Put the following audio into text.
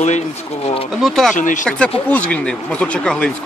Глинського, Ну так, Пшеничного. так це Попов звільнив Мазурчака Глинського.